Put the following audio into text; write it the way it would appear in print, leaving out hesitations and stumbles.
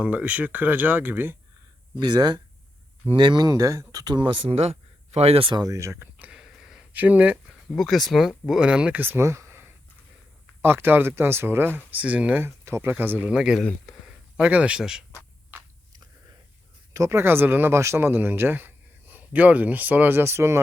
Işığı kıracağı gibi bize nemin de tutulmasında fayda sağlayacak. Şimdi bu kısmı, bu önemli kısmı aktardıktan sonra sizinle toprak hazırlığına gelelim. Arkadaşlar, toprak hazırlığına başlamadan önce gördüğünüz solarizasyonla